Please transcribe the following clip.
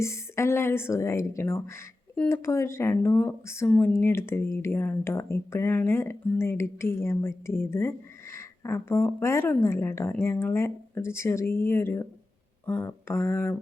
എല്ലാവരും സുഖമായിരിക്കണോ? ഇന്നിപ്പോൾ ഒരു 2 ദിവസം മുന്നേ എടുത്ത വീഡിയോ ആണ് കേട്ടോ. ഇപ്പോഴാണ് ഒന്ന് എഡിറ്റ് ചെയ്യാൻ പറ്റിയത്. അപ്പോൾ വേറെ ഒന്നുമല്ല കേട്ടോ, ഞങ്ങളെ ഒരു ചെറിയൊരു.